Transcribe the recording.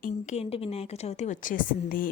ఇంకేంటి, వినాయక చవితి వచ్చేసింది.